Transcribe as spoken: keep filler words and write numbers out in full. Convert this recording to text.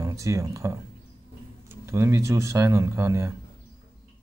Ang chi ang kha. Tuna mi chu sign on kha ania.